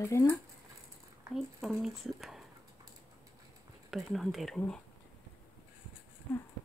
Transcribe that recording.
でな。はい、お水。いっぱい飲んでるね。うん。